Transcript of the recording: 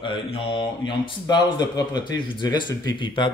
Ils ont une petite base de propreté, je vous dirais, sur le PP pad.